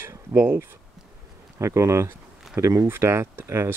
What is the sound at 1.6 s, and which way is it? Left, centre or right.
Speech, right.